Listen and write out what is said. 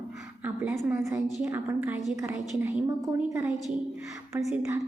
आपल्याच माणसांची आपण काळजी करायची नाही, मग कोणी करायची? पण सिद्धार्थ.